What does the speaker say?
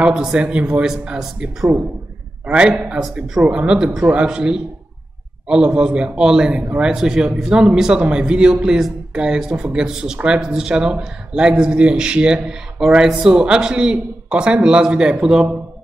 How to send invoice as a pro. All right, as a pro. I'm not the pro actually. All of us, we are all learning. All right, so if you don't miss out on my video, please guys, don't forget to subscribe to this channel, like this video and share. All right, so actually concerning the last video I put up,